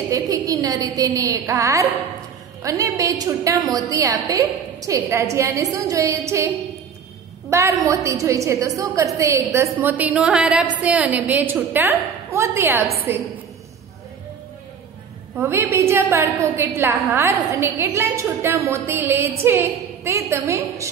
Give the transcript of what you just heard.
તેથી કિન્નરી તેને એક હાર અને બે છૂટા મોતી આપે છે. રાજીયાને શું જોઈએ છે? 12 મોતી જોઈએ છે. તો શું કરશે? એક 10 મોતીનો હાર આપશે અને બે છૂટા મોતી આપશે. હવે બીજા બાળકો કેટલા હાર અને કેટલા છૂટા મોતી લે છે તે તમે